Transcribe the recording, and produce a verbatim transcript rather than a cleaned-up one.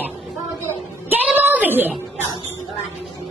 Get him over here.